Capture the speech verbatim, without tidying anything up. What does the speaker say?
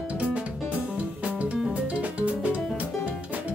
(no speech)